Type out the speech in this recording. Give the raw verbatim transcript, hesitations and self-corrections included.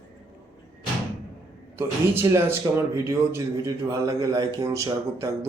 তো এই ছিল আজকে আমার ভিডিও। যদি ভিডিওটি ভালো লাগে, লাইক এবং শেয়ার করতে একদম।